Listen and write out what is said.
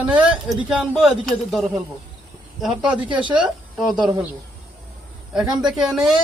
এনে এদিকে আনবো, এদিকে ধরে ফেলবো, এ হাতটা এদিকে এসে ধরে ফেলবো, এখান থেকে এনে।